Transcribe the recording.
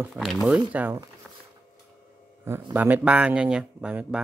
Con này mới sao? 3m3 nha nha, 3m3.